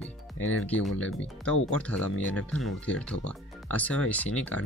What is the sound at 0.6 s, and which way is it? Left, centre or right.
Speech, centre.